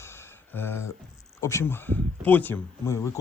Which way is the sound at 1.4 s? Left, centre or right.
Left.